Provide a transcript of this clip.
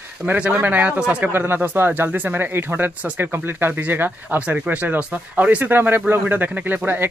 मेरे चैनल में नया है तो सब्सक्राइब कर देना दोस्तों, जल्दी से मेरे 800 सब्सक्राइब कंप्लीट कर दीजिएगा, आपसे रिक्वेस्ट है दोस्तों। और इसी तरह मेरे ब्लॉग वीडियो देखने के लिए पूरा।